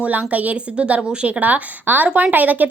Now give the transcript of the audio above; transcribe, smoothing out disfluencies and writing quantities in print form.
ಮೂಲಾಂಕ ಏರಿಸಿದ್ದು, ದರವು 6.5%ಕ್ಕೆ.